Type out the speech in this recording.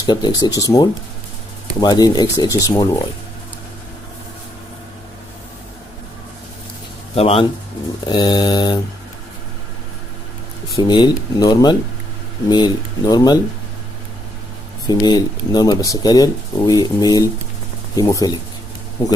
Capital X H small وبعدين X H small Y. طبعا female normal، male normal، female normal بس carrier، و male hemophilic. ممكن.